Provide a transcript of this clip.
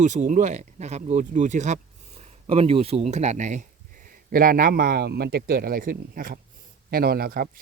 อยู่สูงด้วยนะครับ ดูสิครับ ว่ามันอยู่สูงขนาดไหน เวลาน้ำมามันจะเกิดอะไรขึ้นนะครับ แน่นอนแล้วครับ